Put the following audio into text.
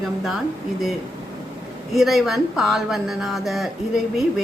தான் இது. இறைவன் பால்வண்ணநாதர், இறைவி.